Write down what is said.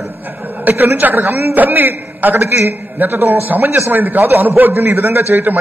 ఇక్కడ నుంచి అక్కడికి అందరినీ అక్కడికి నెట్టడం సమంజసమైంది కాదు. అనుభవజ్ఞుని ఈ విధంగా చేయటం.